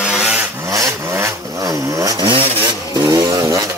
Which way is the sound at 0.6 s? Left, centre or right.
Right.